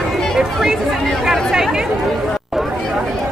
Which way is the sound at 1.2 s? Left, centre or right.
Centre.